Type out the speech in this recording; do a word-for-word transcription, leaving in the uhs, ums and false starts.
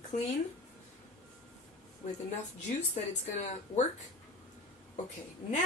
Clean, with enough juice that it's gonna work. Okay, now.